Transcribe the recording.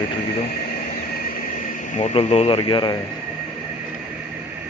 Litre की तो model 2011 है।